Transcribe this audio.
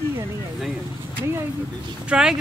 या नहीं आएगी? नहीं आएगी। ट्राई।